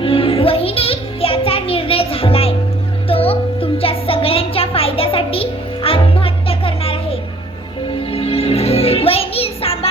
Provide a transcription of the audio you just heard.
वहिनी, त्याचा निर्णय झालाय. तो तुमच्या सगळ्यांच्या फायद्यासाठी आत्महत्या करणार आहे. वहिनी, सांभाळ.